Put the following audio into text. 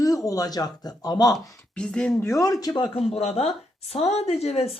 Olacaktı. Ama bizden diyor ki bakın burada sadece ve